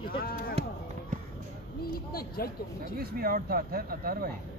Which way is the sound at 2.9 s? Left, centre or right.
Right.